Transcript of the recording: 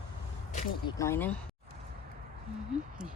นี่อีกหน่อยนึง นี่